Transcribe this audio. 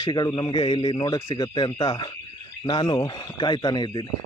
ಪಕ್ಷಿಗಳು ನಮಗೆ ಇಲ್ಲಿ ನೋಡೋಕ್ಕೆ ಸಿಗುತ್ತೆ ಅಂತ ನಾನು ಕಾಯ್ತಾನೆ ಇದ್ದೀನಿ.